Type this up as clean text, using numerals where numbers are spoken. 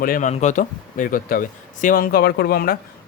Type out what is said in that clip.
মান কত বের করতে হবে। সেম অঙ্ক আবার করবো আমরা।